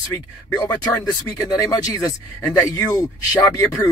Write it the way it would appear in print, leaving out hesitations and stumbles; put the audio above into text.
Week be overturned this week in the name of Jesus, and that you shall be approved.